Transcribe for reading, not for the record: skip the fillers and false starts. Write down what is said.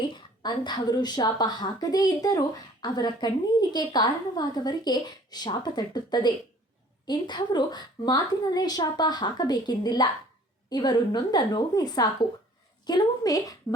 ಅಂಥವರು ಶಾಪ ಹಾಕದೇ ಇದ್ದರೂ ಅವರ ಕಣ್ಣೀರಿಗೆ ಕಾರಣವಾದವರಿಗೆ ಶಾಪ ತಟ್ಟುತ್ತದೆ. ಇಂಥವರು ಮಾತಿನಲ್ಲೇ ಶಾಪ ಹಾಕಬೇಕೆಂದಿಲ್ಲ, ಇವರು ನೊಂದ ನೋವೇ ಸಾಕು. ಕೆಲವೊಮ್ಮೆ.